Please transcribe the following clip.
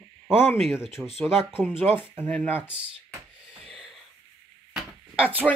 On my other toe. So that comes off, and then that's right.